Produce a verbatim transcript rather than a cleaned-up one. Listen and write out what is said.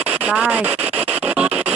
Bye.